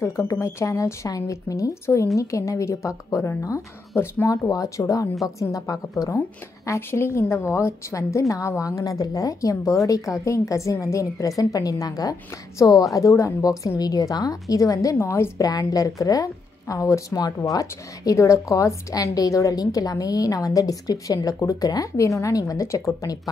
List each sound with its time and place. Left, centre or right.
0.0 s a woman's voice: left
3.9 s speech: left
4.3 s a woman's voice: left
15.0 s a woman's voice: left
15.4 s speech: left